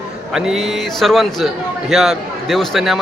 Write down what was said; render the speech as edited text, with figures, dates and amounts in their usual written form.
आणि सर्वांचं ह्या देवस्थानी आम्हाला.